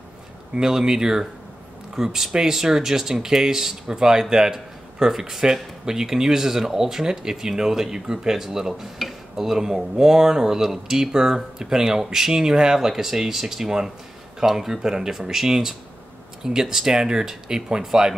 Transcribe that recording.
Millimeter group spacer just in case to provide that perfect fit, but you can use as an alternate if you know that your group head's a little more worn or a little deeper, depending on what machine you have. Like I say, E61 common group head on different machines. You can get the standard 8.5.